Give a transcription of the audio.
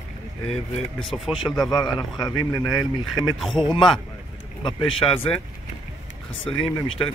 ובסופו של דבר אנחנו חייבים לנהל מלחמת חורמה בפשע הזה. חסרים למשטרת